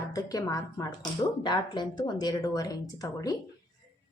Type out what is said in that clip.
ಅರ್ಧಕ್ಕೆ ಮಾರ್ಕ್ ಮಾಡಿಕೊಂಡು dot length ಒಂದು 2.5 ಇಂಚು ತಗೊಳ್ಳಿ.